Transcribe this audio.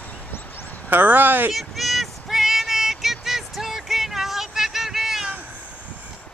All right. Get this, Prana. Get this, Torkin. I hope I go down.